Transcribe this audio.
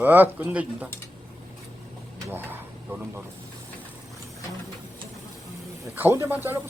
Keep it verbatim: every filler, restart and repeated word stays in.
아, 끝내준다. 이야, 노릇노릇. 가운데만 잘라보세요.